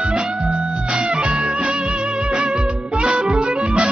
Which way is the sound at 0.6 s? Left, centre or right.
Right.